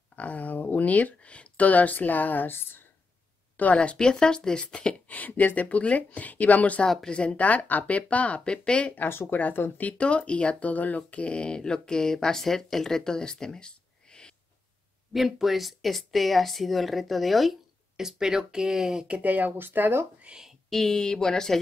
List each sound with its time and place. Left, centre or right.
0.1 s speech: left
3.5 s speech: left
5.0 s speech: left
9.3 s speech: left; by 14.3 s centre
15.1 s a woman's voice: centre
19.0 s speech: right
19.6 s speech: right
20.3 s speech: right
20.7 s speech: centre